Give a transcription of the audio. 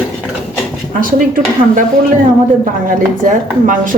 আসলে একটু ঠান্ডা পড়লে আমাদের বাঙালি জাত মাংস।